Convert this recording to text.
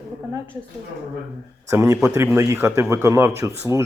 Виконавчої служби. Це мені потрібно їхати в виконавчу службу.